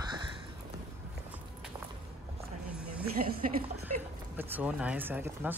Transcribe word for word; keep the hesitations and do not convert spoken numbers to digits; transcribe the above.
But so nice यार, कितना।